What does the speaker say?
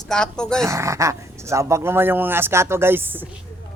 Kato guys. Sasabak naman yung mga askato guys.